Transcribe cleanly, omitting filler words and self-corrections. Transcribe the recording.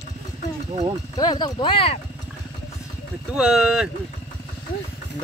Tub ơi.